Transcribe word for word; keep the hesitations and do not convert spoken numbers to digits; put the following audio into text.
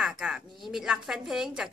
ก็มีมิตรรักแฟนเพลงจาก